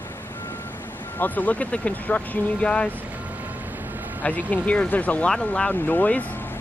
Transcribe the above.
Also, look at the construction, you guys. As you can hear, there's a lot of loud noise.